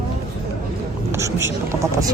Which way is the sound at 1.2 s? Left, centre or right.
Centre.